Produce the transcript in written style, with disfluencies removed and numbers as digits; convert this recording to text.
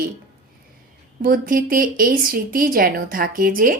বুদ্ধিতে এই স্মৃতি যেন থাকে যে।